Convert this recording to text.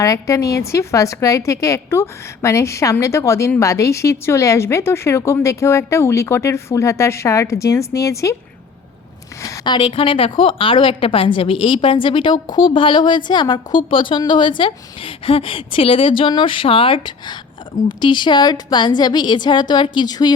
আর একটা নিয়েছি first Cry থেকে, একটু মানে সামনে তো কদিন বাদেই শীত চলে আসবে, তো সেরকম দেখেও একটা উলিকটের ফুল হাতার শার্ট জিন্স নিয়েছি। আর এখানে দেখো আরও একটা পাঞ্জাবি, এই পাঞ্জাবিটাও খুব ভালো হয়েছে, আমার খুব পছন্দ হয়েছে। ছেলেদের জন্য shirt, T shirt, panjabi, এছাড়া তো আর কিছুই।